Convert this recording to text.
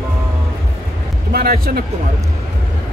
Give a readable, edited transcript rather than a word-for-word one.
तुम्हारा एक्शन रखो तुम्हारा।